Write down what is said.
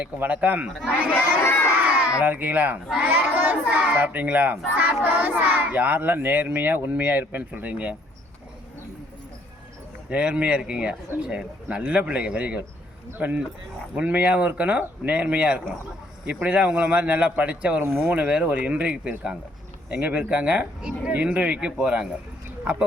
வணக்கம். நல்லா இருக்கீங்களா? சாப்பிட்டீங்களா? யாரெல்லாம் நேர்மையாக உண்மையாக இருப்பேன்னு சொல்கிறீங்க? நேர்மையாக இருக்கீங்க. சரி, நல்ல பிள்ளைங்க, வெரி குட். இப்போ உண்மையாகவும் இருக்கணும், நேர்மையாக இருக்கணும். இப்படி தான் உங்களை மாதிரி நல்லா படித்த ஒரு 3 பேர் ஒரு இன்டர்வியூக்கு போயிருக்காங்க. எங்கே போயிருக்காங்க? இன்டர்வியூக்கு போகிறாங்க. அப்போ.